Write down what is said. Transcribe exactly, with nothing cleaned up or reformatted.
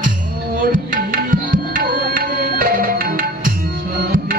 ঘর।